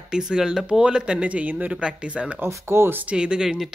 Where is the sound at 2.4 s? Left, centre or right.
Right.